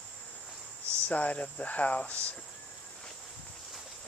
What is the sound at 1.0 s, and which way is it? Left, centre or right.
Speech, left.